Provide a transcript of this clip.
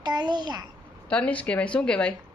તનિષ કહેવાય. શું કહેવાય?